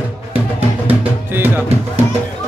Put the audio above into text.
ٹھیک آ۔